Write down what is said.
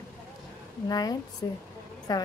9 7.